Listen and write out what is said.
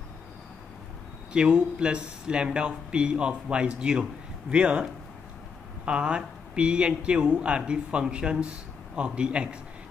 Q plus lambda of P of y is 0, where R, P and Q are the functions of the x.